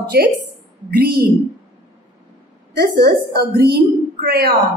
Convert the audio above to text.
Objects green. This is a green crayon.